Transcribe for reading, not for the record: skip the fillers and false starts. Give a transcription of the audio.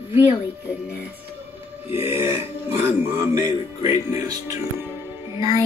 Really good nest. Yeah, my mom made a great nest too. Nice.